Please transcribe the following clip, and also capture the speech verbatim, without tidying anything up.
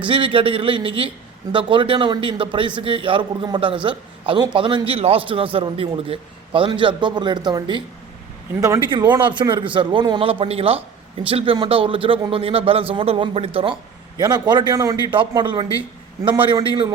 எக்ஸ்இவி கேட்டகரியில் இன்றைக்கி இந்த குவாலிட்டியான வண்டி இந்த ப்ரைஸுக்கு யாரும் கொடுக்க மாட்டாங்க சார். அதுவும் பதினஞ்சு லாஸ்ட்டு தான் சார் வண்டி உங்களுக்கு. பதினஞ்சு அக்டோபரில் எடுத்த வண்டி. இந்த வண்டிக்கு லோன் ஆப்ஷன் இருக்குது சார். லோன் ஒன்றால் பண்ணிக்கலாம். இனிஷியல் பேமெண்ட்டாக ஒரு லட்ச ரூபா கொண்டு வந்தீங்கன்னா பேலன்ஸ் மட்டும் லோன் பண்ணி தரோம். ஏன்னா குவாலிட்டியான வண்டி, டாப் மாடல் வண்டி, இந்த மாதிரி வண்டிங்களுக்கு.